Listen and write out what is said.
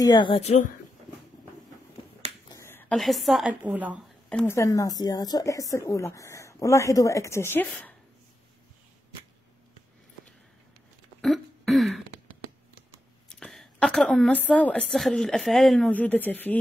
صياغته. الحصة الأولى، المثنى صياغته، الحصة الأولى. ألاحظ وأكتشف. أقرأ النص وأستخرج الأفعال الموجودة فيه.